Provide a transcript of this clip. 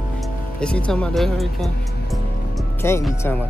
Is he talking about that hurricane? Can't be talking about.